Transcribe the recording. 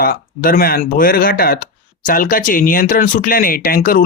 दरम्यान भोयर घाटात चालकाचे नियंत्रण सुटल्याने टँकर.